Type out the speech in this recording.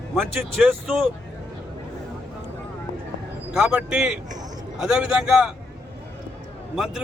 మంచి చేస్తూ కాబట్టి అదేవిధంగా మంత్రి.